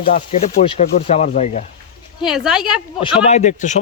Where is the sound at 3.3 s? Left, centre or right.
Left.